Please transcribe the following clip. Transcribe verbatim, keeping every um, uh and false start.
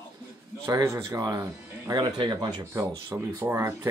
So here's what's going on. I gotta take a bunch of pills. So before I take